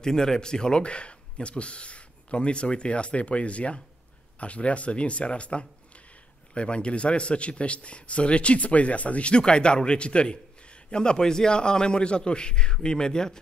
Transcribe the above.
Tinere psiholog, i-am spus: domniță, uite, asta e poezia, aș vrea să vin seara asta la evangelizare să citești, să reciți poezia asta. Zic, știu că ai darul recitării. I-am dat poezia, a memorizat-o imediat.